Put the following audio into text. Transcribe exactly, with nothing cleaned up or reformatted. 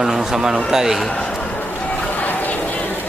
હું સામાન ઉતારી.